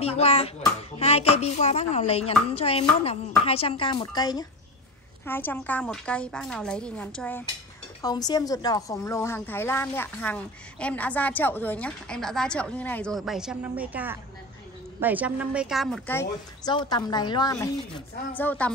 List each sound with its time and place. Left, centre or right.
0.0 s a child's voice: left; by 18.7 s centre